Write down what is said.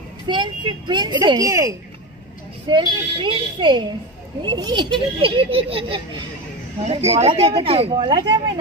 Selfie princess. কে? Selfie princess. বলা যাবে না, বলা যাবে না।